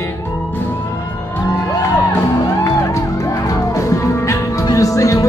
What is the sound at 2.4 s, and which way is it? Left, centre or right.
Music, left.